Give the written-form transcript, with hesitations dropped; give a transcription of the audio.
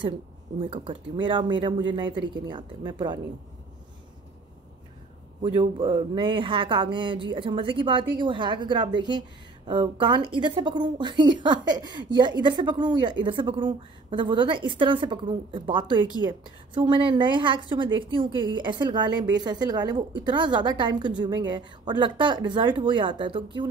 से मेकअप करती हूँ। मेरा मुझे नए तरीके नहीं आते, मैं पुरानी हूँ। वो जो नए हैक आ गए हैं जी। अच्छा, मज़े की बात है कि वो हैक अगर आप देखें, कान इधर से पकड़ूं या इधर से पकड़ूं या इधर से पकड़ूं, मतलब वो तो ना इस तरह से पकड़ूं, बात तो एक ही है। सो मैंने नए हैक्स जो मैं देखती हूँ कि ऐसे लगा लें, बेस ऐसे लगा लें, वो इतना ज़्यादा टाइम कंज्यूमिंग है और लगता रिजल्ट वही आता है, तो क्यों।